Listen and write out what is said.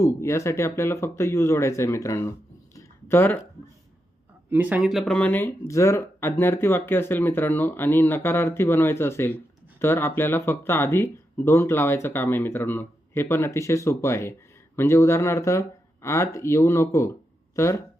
यासाठी आपल्याला फक्त यू जोडायचं आहे मित्रांनो. तर मी सांगितल्याप्रमाणे जर आज्ञार्थी वाक्य असेल मित्रांनो आणि नकारार्थी बनवायचं असेल, तर आपल्याला फक्त आधी डोंट लावायचं काम आहे मित्रांनो. हे पण अतिशय सोपं आहे. म्हणजे उदाहरणार्थ, आत येऊ नको, तर.